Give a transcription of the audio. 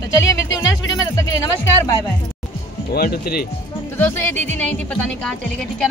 तो चलिए मिलती हूँ नेक्स्ट वीडियो में, तब तक के लिए नमस्कार, bye bye. 1 2 3। तो दोस्तों ये दीदी नहीं थी, पता नहीं कहाँ चली गई थी। क्या।